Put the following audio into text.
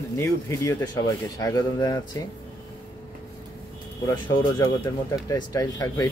New ভিডিওতে সবাইকে স্বাগতম জানাচ্ছি। পুরো সৌরজগতের মতো একটা স্টাইল থাকবে।